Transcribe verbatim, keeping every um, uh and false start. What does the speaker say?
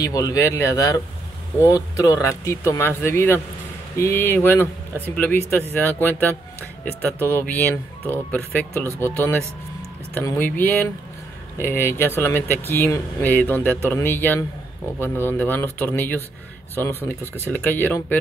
Y volverle a dar otro ratito más de vida. Y bueno, a simple vista, si se dan cuenta, está todo bien, todo perfecto. Los botones están muy bien. Eh, ya solamente aquí eh, donde atornillan, o bueno, donde van los tornillos, son los únicos que se le cayeron, pero